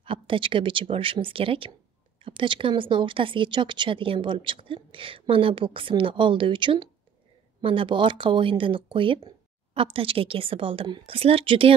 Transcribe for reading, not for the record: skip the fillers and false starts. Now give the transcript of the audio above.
Обтачка bichib olishimiz kerak. Обтачка mizni o'rtasiga chok tushadigan bo'lib chiqdi. Mana bu qismni oldi uchun mana bu orqa o'yindini qo'yib обтачка kesib oldim. Qizlar, juda.